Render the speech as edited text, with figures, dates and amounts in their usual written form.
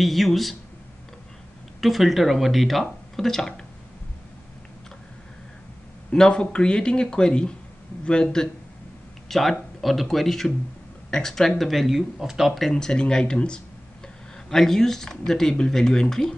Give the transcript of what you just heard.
Use to filter our data for the chart. Now for creating a query where the chart or the query should extract the value of top 10 selling items, I'll use the table ValueEntry.